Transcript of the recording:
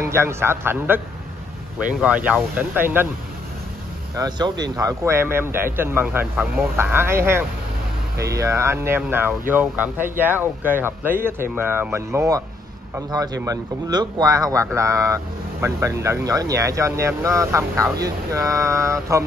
Dân xã Thạnh Đức, huyện Gò Dầu, tỉnh Tây Ninh. Số điện thoại của em để trên màn hình phần mô tả ấy ha. Thì anh em nào vô cảm thấy giá ok hợp lý thì mà mình mua, không thôi thì mình cũng lướt qua hoặc là mình bình luận nhỏ nhẹ cho anh em nó tham khảo với. Thơm.